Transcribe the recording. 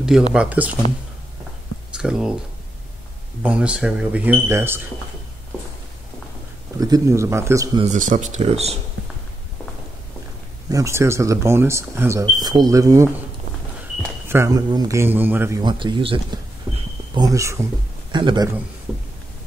Deal about this one, it's got a little bonus area over here, desk. But the good news about this one is this upstairs. The upstairs has a bonus, has a full living room, family room, game room, whatever you want to use it, bonus room, and a bedroom.